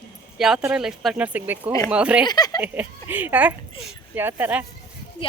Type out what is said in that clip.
ಯಾವ ಥರ life partner ಸಿಗಬೇಕು ಉಮಾ ಅವರೇ? ಯಾವ ಥರ?